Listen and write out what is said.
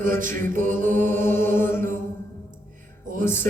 Чи полону, усе.